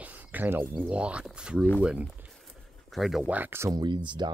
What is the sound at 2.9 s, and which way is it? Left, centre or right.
Speech, centre.